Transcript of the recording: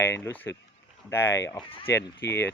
รู้สึกได้ออกซิเจนที่